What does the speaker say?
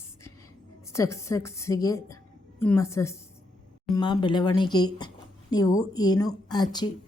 ಸಕ್ಸಸ್ಸಿಗೆ, ನಿಮ್ಮ ಬೆಳವಣಿಗೆ, ನೀವು ಏನು ಅಚೀವ್.